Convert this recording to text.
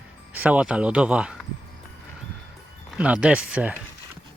Sałata lodowa na desce.